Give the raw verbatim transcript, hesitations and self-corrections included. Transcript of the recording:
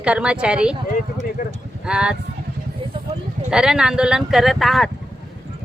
कर्मचारी अ, धरण आंदोलन करत आहात.